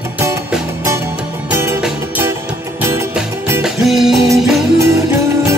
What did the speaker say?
Do, do, do.